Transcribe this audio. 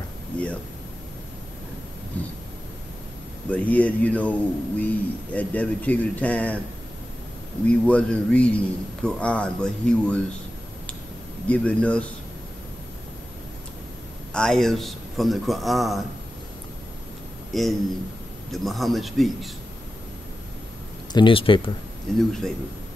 Yeah. But here, you know, we, at that particular time, we wasn't reading Quran, but he was giving us ayahs from the Quran in the Muhammad Speaks. The newspaper. The newspaper.